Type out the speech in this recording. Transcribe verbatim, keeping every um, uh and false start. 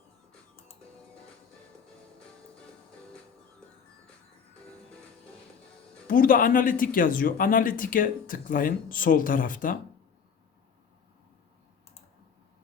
Burada analitik yazıyor. Analitike tıklayın sol tarafta.